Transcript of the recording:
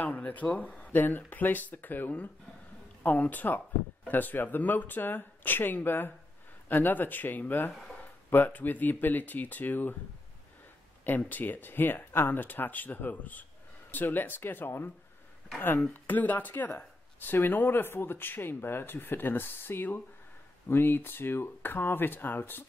Down a little, then place the cone on top. Thus we have the motor, chamber, another chamber, but with the ability to empty it here and attach the hose. So let's get on and glue that together. So in order for the chamber to fit in the seal, we need to carve it out.